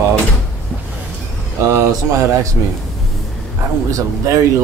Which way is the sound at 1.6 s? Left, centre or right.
Right.